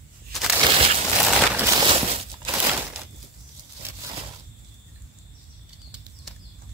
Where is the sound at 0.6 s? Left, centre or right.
Centre.